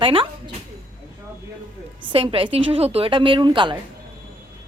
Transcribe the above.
তাই না? Same price 370। এটা মেরুন কালার।